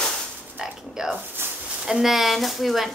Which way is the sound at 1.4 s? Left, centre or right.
Right.